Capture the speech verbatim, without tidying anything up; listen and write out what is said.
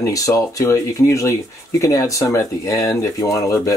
Any salt to it. You can usually, you can add some at the end if you want a little bit.